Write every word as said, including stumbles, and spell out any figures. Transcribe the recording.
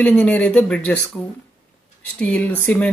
Engineer అయితే బ్రిడ్జెస్కు, steel, cement.